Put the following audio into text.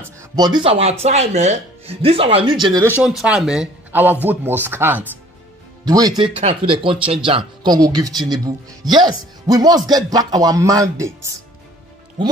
But this our time, eh? This our new generation time, eh? Our vote must count. The way e take count, wey dem come change am, come go give Tinubu. Yes, we must get back our mandate.